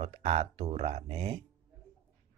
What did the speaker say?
Aturane.